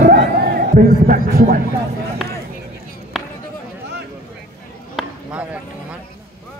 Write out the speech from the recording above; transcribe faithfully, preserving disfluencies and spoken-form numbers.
Prince back.